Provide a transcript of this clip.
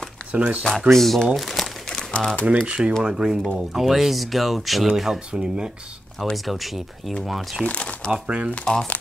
It's a nice green bowl. Going to make sure you want a green bowl. Always go cheap. It really helps when you mix. Always go cheap. You want cheap, off-brand. Off.